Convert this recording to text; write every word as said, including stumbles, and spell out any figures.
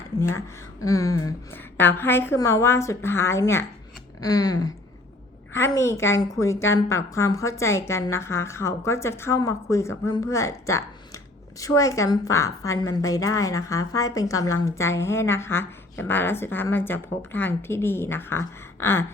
เนี้ย อืมแต่ไพ่ขึ้นมาว่าสุดท้ายเนี่ย อืม ถ้ามีการคุยกันปรับความเข้าใจกันนะคะ เขาก็จะเข้ามาคุยกับเพื่อนๆ จะช่วยกันฝ่าฟันมันไปได้นะคะฝ้ายเป็นกำลังใจให้นะคะแต่บาแล้วสุดท้ายมันจะพบทางที่ดีนะคะ อ่ะ